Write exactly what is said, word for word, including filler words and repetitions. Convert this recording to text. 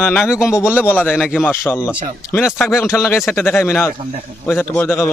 নাভি কম্বো বললে বলা যায় নাকি? মাশাআল্লাহ। মিনাজ থাকবে এখন ঠেলনা, এই সেটটা দেখাই মিনাজ, ওই সেটটা পরে দেখাবো।